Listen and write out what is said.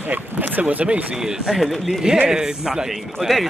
That's what's amazing is. Here it's nothing. Oh, there.